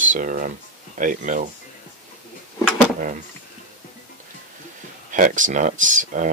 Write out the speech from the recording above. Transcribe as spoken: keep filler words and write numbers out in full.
Are um, eight mil um, hex nuts. Uh,